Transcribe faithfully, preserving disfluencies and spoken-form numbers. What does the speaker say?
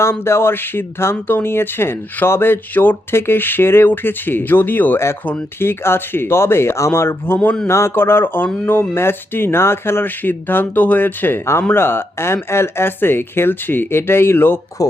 দেওয়ার সিদ্ধান্ত নিয়েছেন। সবে চোট থেকে সেরে উঠেছি, যদিও এখন ঠিক আছি। তবে আমার ভ্রমণ না করার, অন্য ম্যাচটি না খেলার সিদ্ধান্ত হয়েছে। আমরা এমএলএসে খেলছি, এটাই লক্ষ্য।